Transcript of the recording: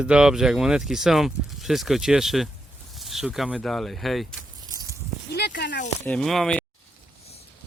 Dobrze, jak monetki są, wszystko cieszy. Szukamy dalej. Hej. Ile kanałów? My mamy.